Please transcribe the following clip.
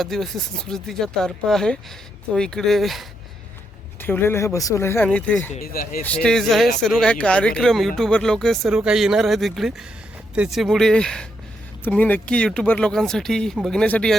आदिवासी संस्कृतीच्या तारपा आहे, तो इकडे ठेवलेला आहे, बसवलं आहे आणि इथे स्टेज आहे. सर्व काही कार्यक्रम, यूट्यूबर लोक सर्व काही येणार आहेत इकडे. त्याच्यामुळे तुम्ही नक्की यूट्यूबर लोकांसाठी बघण्यासाठी.